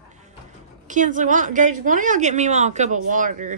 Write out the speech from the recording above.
Kinsley, Gage, why don't y'all get me a cup of water?